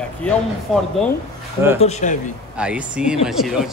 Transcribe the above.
Aqui é um Fordão com motor Chevy. Aí sim, mas tirou.